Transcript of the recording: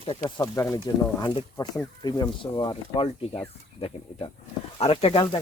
একটা ছাদ বাগানের জন্য 100% প্রিমিয়াম আর কোয়ালিটি গাছ। দেখেন এটা আরেকটা গাছ।